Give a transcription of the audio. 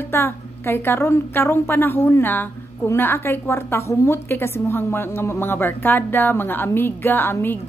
Ta kay karong panahon na kung naa kay kwarta, humot kay kasimuhang mga barkada, mga amiga, amigo.